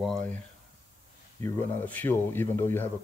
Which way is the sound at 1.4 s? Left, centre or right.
Centre.